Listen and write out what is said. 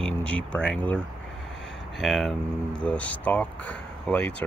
Jeep Wrangler, and the stock lights are